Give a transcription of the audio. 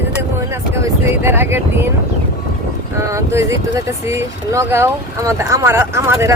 দেখুন, আজকে হয়েছে ঈদের আগের দিন। তো এই যে একটু যাইতেছি নগাঁও, আমাদের।